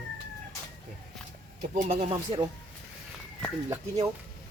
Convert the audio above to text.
Okay. Ito po mga ma'am sir, oh. Ang laki niya, oh.